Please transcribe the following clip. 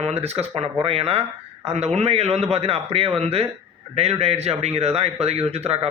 வந்து டிஸ்கஸ் பண்ண போகிறோம். ஏன்னா அந்த உண்மைகள் வந்து பார்த்தீங்கன்னா அப்படியே வந்து டைல்யூட் ஆயிடுச்சு அப்படிங்கிறது தான் இப்போதைக்கு சுசித்ரா.